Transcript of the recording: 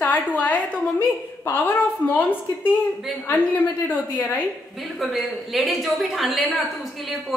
Start हुआ है। तो mummy, power of moms कितनी अनलिमिटेड होती है, राइट? बिल्कुल, लेडीज जो भी ठान लेना तो उसके लिए।